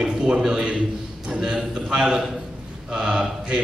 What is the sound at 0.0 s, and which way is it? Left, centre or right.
A man's voice, centre.